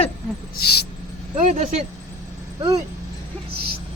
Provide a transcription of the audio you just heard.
ઓય દર્શિત, ઓય.